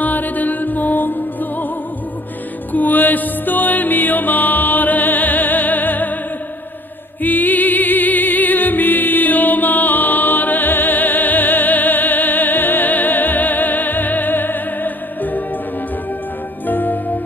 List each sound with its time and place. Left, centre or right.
0.0 s music: left
2.7 s music: left
7.2 s music: left
16.6 s music: left